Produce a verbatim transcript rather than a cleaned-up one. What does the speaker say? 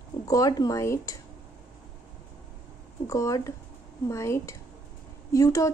God might, God might, Yuta.